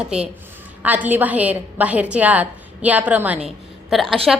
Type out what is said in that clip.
राहते, आतली बाहेर, बाहेरची आत याप्रमाणे. तर अशा.